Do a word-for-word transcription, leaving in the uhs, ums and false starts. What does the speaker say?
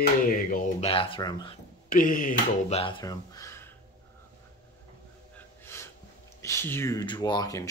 Big old bathroom. Big old bathroom. Huge walk-in.